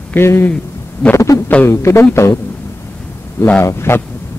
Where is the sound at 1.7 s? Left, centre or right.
Left.